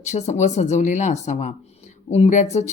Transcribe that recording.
व सजवलेला असावा. उंबऱ्याचं.